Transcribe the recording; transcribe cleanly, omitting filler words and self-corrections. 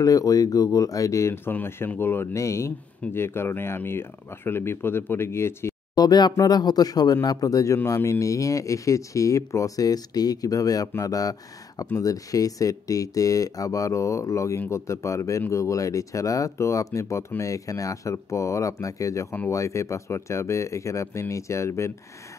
ওই গুগল আইডির ইনফরমেশনগুলো নেই, যে কারণে আমি আসলে বিপদে পড়ে গিয়েছি। তবে আপনারা হতাশ হবেন না, আপনাদের জন্য আমি নিয়ে এসেছি প্রসেসটি কিভাবে আপনারা আপনাদের সেই সেটটিতে আবারও লগ ইন করতে পারবেন গুগল আইডি ছাড়া। তো আপনি প্রথমে এখানে আসার পর আপনাকে যখন ওয়াইফাই পাসওয়ার্ড চাবে, এখানে আপনি নিচে আসবেন।